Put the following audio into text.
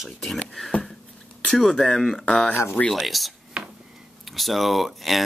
Damn it. Two of them have relays. So, and